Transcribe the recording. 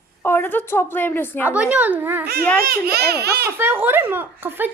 Orada da toplayabiliyorsun yani. Abone olun ha. Diğer türlü evet. Bak kafayı koruyayım mı? Kafa.